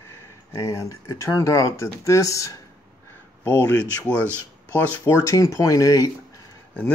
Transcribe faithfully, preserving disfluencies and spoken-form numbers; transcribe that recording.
And it turned out that this voltage was plus fourteen point eight and